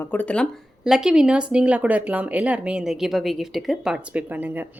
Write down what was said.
கொடுத்துடலாம். Lucky winners நீங்களாக கூட இருக்கலாம். எல்லாருமே இந்த கிவ் அவே கிஃப்ட்டுக்கு பார்ட்டிசிபேட் பண்ணுங்கள்.